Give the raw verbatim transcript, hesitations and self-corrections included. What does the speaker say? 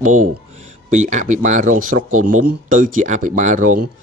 បូពីអភិបាលរងស្រុកកូនមុំទៅជាអភិបាលរង។